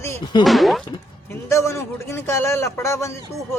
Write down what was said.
ಹಿಂದವನು ಹುಡುಗಿನ ಕಾಲ ಲಪಡ ಬಂದಿತ್ತು.